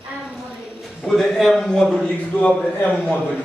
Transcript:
М модуль Х. Буде m модуль x, добре, m модуль.